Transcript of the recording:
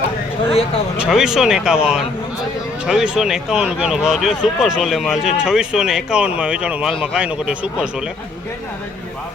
2651, 2651 રૂપિયાનો ભાવ થયો. સુપર સોલે માલ છે. 2651માં વેચાણો. માલમાં કાંઈ ન ઘટે, સુપર સોલે.